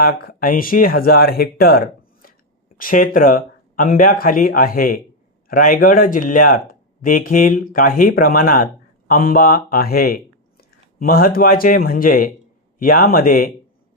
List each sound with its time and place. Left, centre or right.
0.0 s speech: left